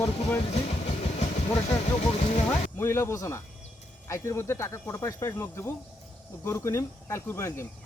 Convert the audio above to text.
গরু কুরবানি দিছি, মোর একটা গরু কিনে হয়, মহিলা বোঝো না। আইতের মধ্যে টাকা কোটা পাইস পাইস মুখ দেবো, গরু কিনিম, কাল কুরবানি দিম।